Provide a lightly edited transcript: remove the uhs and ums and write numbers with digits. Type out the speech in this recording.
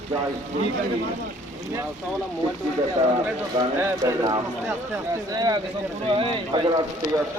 সিদ্দিদাতা নাম হযরত সৈয়দ।